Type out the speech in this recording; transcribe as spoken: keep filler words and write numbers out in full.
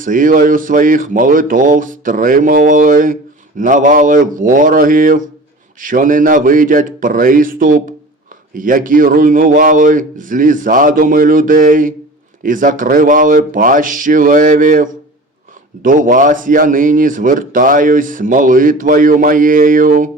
Силою своїх молитов стримували навали ворогів, що ненавидять приступ, які руйнували злі задуми людей і закривали пащі левів. До вас я нині звертаюсь з молитвою моєю.